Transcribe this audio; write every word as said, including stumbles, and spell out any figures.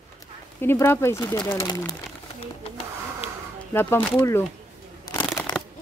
Ini berapa isi dia dalamnya? delapan puluh.